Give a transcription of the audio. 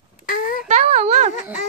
Bella, look!